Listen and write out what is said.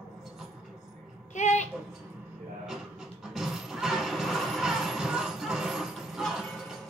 Okay. Yeah.